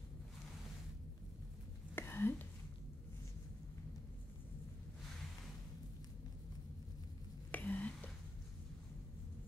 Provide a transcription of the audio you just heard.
Good. Good.